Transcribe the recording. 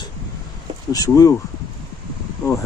نشويوه.